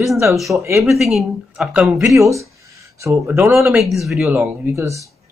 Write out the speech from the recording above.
Reasons I will show everything in upcoming videos. So I don't want to make this video long because